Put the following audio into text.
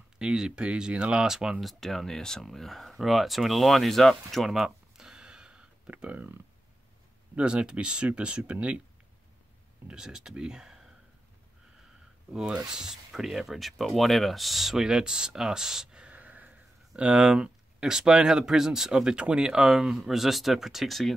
Easy peasy. And the last one's down there somewhere. Right, so we're going to line these up, join them up. Boom. Doesn't have to be super, super neat. It just has to be. Oh, that's pretty average, but whatever. Sweet, that's us. Explain how the presence of the 20 ohm resistor protects against